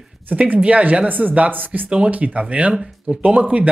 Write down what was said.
Você tem que viajar nessas datas que estão aqui, tá vendo? Então toma cuidado.